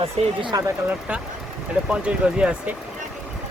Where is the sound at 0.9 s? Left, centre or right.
Right.